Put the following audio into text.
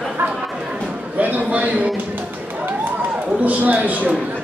В этом бою удушающим.